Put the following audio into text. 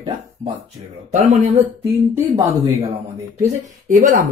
এটা বাদ চলে গেল। তার মানে আমরা তিনটেই বাদ হয়ে গেল আমাদের, ঠিক আছে। এবার আমরা